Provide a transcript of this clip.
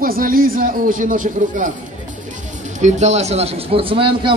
Заліза у жіночих руках піддалася нашим спортсменкам.